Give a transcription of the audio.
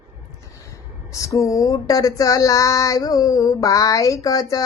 Scooter ચલાવ્યું, bike.